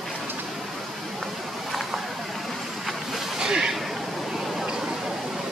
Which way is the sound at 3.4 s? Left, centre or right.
Centre.